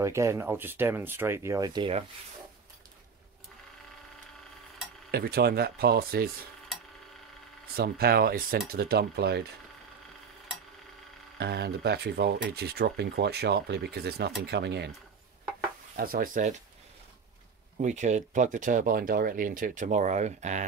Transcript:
Again, I'll just demonstrate the idea. Every time that passes, some power is sent to the dump load, and the battery voltage is dropping quite sharply because there's nothing coming in. As I said, we could plug the turbine directly into it tomorrow.